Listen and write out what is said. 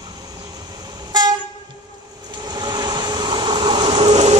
(no speech)